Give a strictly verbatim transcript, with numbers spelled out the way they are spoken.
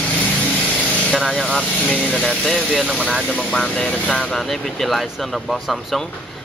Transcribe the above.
កាលណាយើងអត់មានអ៊ីនធឺណិតទេវានឹងមិនអាចទៅមុខបានទេដោយសារតែនេះវាជា license របស់ Samsung។